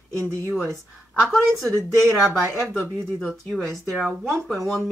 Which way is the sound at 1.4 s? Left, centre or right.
Centre.